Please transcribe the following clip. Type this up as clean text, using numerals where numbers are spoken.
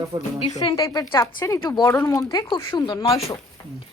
Different টাইপের চাচ্ছেন, একটু বড়র মধ্যে, খুব সুন্দর, 900।